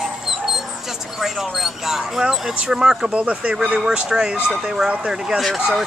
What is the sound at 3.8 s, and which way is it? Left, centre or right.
Speech, centre.